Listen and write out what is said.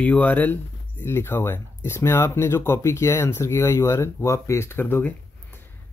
URL लिखा हुआ है, इसमें आपने जो कॉपी किया है आंसर की का URL वो आप पेस्ट कर दोगे।